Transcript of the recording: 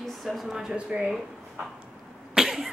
You so, so much. It was great.